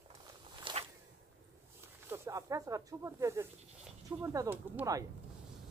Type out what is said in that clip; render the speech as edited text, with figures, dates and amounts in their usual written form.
또 앞에서가 추분대도 그 문화예.